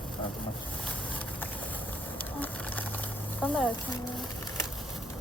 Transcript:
Ben de açamıyorum.